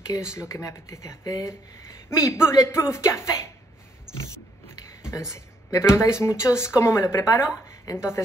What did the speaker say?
¿Qué es lo que me apetece hacer? ¡Mi Bulletproof Café! En serio. Me preguntáis muchos cómo me lo preparo, entonces.